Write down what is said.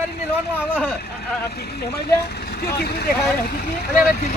કરી મેલવાનું આવે હે. આ ઠીકરી નહીં મારી લે. કયું ઠીકરું દેખાય? અલે હવે.